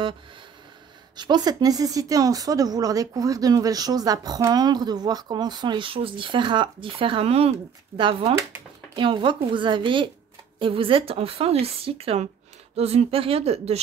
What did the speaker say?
je pense, cette nécessité en soi de vouloir découvrir de nouvelles choses, d'apprendre, de voir comment sont les choses différemment d'avant. Et on voit que vous avez, et vous êtes en fin de cycle, dans une période de